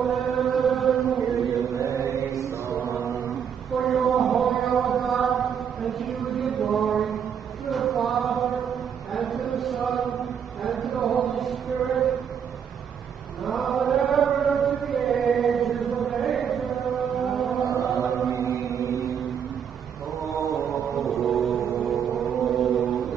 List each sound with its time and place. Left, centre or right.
0.0 s chant: centre
1.6 s chant: right
2.4 s mantra: right
3.3 s a sound: centre
7.7 s chant: centre
10.6 s a sound: centre
11.2 s chant: centre
13.5 s chant: centre
20.9 s a sound: centre